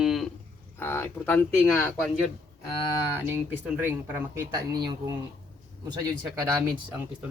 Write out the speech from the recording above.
Importante nga kuan jud ning piston ring para makita ninyo kung unsa jud siya ka damage ang piston.